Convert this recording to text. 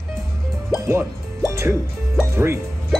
1, 2, 3.